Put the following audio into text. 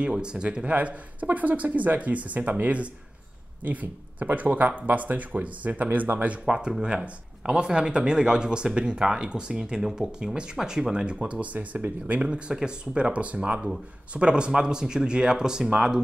R$ 880. Você pode fazer o que você quiser aqui, 60 meses, enfim, você pode colocar bastante coisa. 60 meses dá mais de R$ 4 mil. É uma ferramenta bem legal de você brincar e conseguir entender um pouquinho, uma estimativa, né, de quanto você receberia. Lembrando que isso aqui é super aproximado no sentido de é aproximado.